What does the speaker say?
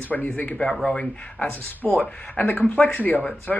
When you think about rowing as a sport and the complexity of it. So